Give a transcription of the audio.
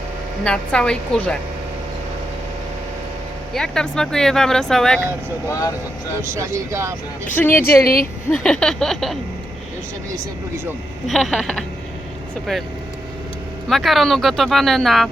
Na całej kurze. Jak tam smakuje Wam rosołek? Bardzo dobrze. Pierwsza liga. Przy niedzieli. Pierwsze miejsce, drugi rząd. Super. Makaron ugotowany na